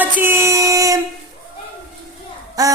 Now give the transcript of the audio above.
Cim.